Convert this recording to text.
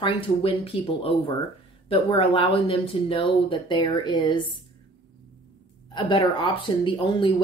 Trying to win people over, but we're allowing them to know that there is a better option. The only